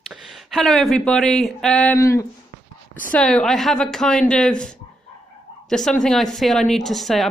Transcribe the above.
Hello everybody. So I have a kind of, there's something I feel I need to say.